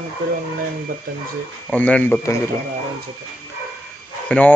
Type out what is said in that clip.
നമുക്കൊരു 1.85. 1.85 അല്ലേ? ആ റേഞ്ചൊക്കെ. പിന്നെ.